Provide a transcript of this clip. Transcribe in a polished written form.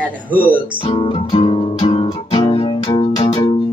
Hooks.